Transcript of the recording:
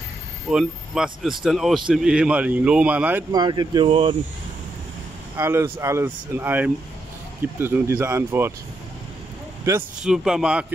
Und was ist denn aus dem ehemaligen Loma Night Market geworden? Alles, alles in einem gibt es nun diese Antwort. Best Supermarket.